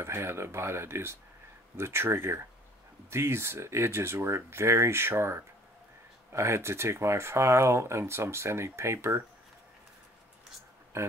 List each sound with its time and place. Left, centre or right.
0.0 s speech: right
10.9 s speech: right